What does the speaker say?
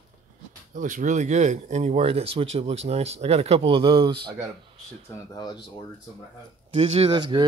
That looks really good. And you wired that switch up, looks nice. I got a couple of those. I got a shit ton of the hell. I just ordered some. I have. Did you? That's great.